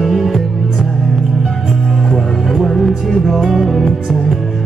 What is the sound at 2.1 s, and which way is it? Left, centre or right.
Music, centre.